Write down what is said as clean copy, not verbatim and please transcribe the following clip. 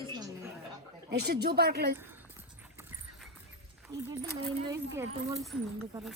Next zoo park లో. ఈ గడ్డి లైన్ లైన్ ఎట్టు మొలిసింది.